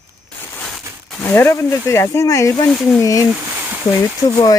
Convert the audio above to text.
여러분들도 야생화 1번지님 그 유튜버에